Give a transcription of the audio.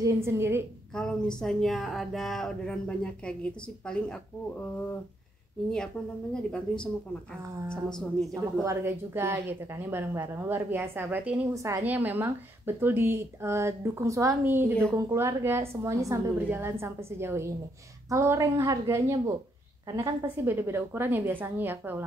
Sendiri? Kalau misalnya ada orderan banyak kayak gitu sih paling aku ini apa namanya dibantuin sama ponakan, sama suami aja berdua. sama Keluarga juga gitu kan, ini bareng-bareng luar biasa. Berarti ini usahanya yang memang betul didukung suami, didukung keluarga, semuanya sampai berjalan sampai sejauh ini. Kalau range harganya Bu, karena kan pasti beda-beda ukuran ya biasanya ya kue ulang.